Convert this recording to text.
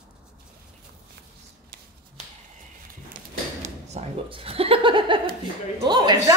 Sorry, what? Oh, is that?